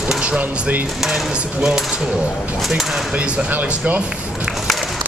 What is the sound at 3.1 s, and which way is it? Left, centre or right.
Speech, right.